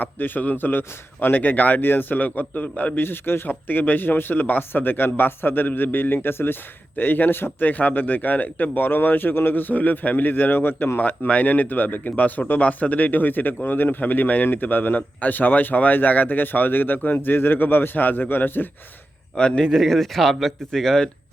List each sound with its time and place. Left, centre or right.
0.0 s a man's voice: left
7.7 s a man's voice: left
19.4 s speech: left
19.6 s speech: centre